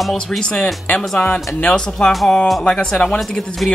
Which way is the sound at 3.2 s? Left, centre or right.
Centre.